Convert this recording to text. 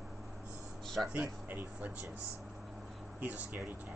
See? Sharp knife. And he flinches. He's a scaredy cat.